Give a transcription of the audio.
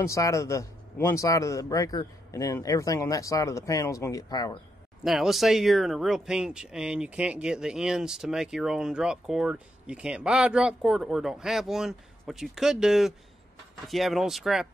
Side of the breaker, and then everything on that side of the panel is going to get power. Now, let's say you're in a real pinch and you can't get the ends to make your own drop cord. You can't buy a drop cord or don't have one. What you could do, if you have an old scrap